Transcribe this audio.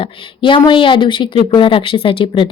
यामुळे या दिवशी त्रिपुरा राक्षसाचे